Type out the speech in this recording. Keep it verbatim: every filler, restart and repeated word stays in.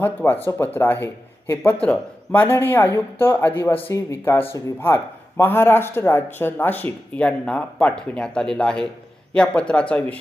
महत्त्वाचं पत्र आहे. हे पत्र माननीय आयुक्त, आदिवासी विकास विभाग, महाराष्ट्र राज्य, नाशिक यांना पाठविण्यात आलेलं आहे. या पत्राचा विषय.